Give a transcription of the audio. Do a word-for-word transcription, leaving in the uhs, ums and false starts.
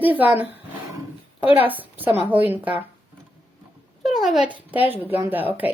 Dywan oraz sama choinka, która nawet też wygląda ok.